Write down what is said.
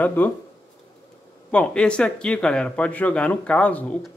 Bom, esse aqui, galera, pode jogar, no caso, o